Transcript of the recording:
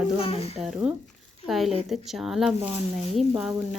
అని అంటారు. కాయలు అయితే చాలా బాగున్నాయి. బాగున్నాయి.